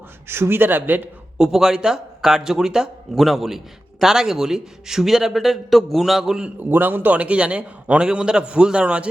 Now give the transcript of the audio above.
সুবিধা ট্যাবলেট উপকারিতা, কার্যকারিতা, গুণাবলী। তার আগে বলি, সুবিধা ট্যাবলেটের তো গুণাগুণ তো অনেকেই জানে, অনেকের মধ্যে একটা ভুল ধারণা আছে।